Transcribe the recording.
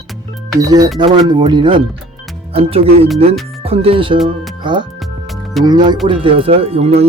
이제 남은 원인은 안쪽에 있는 콘덴서가 용량이 오래되어서 용량이